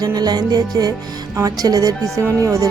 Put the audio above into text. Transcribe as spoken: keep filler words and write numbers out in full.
জন্য লাইন দিয়েছে আমার ছেলেদের পিসিমণি ওদের।